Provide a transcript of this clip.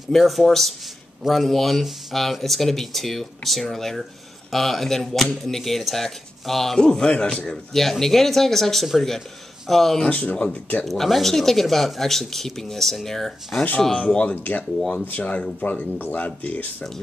Mirror Force, run 1. It's going to be 2 sooner or later. And then 1 Negate Attack. Ooh, very nice Negate Attack. Yeah, Negate Attack is actually pretty good. I actually want to get one. I'm actually thinking about actually keeping this in there. I actually want to get one so I can run in Gladius. That would